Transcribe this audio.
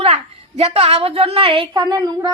যত আবর্জনা এইখানে নোংরা।